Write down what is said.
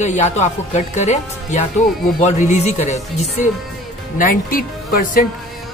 या तो आपको कट करे या तो वो बॉल रिलीज ही करे, जिससे 90%।